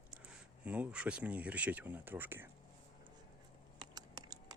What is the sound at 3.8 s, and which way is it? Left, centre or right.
Typing, centre.